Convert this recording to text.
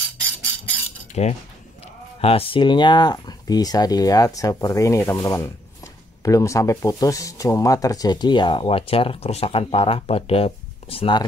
Oke, hasilnya bisa dilihat seperti ini teman-teman. Belum sampai putus, cuma terjadi ya wajar kerusakan parah pada senar.